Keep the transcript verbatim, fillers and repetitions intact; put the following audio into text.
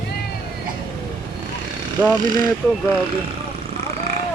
Dami na ito, grabe.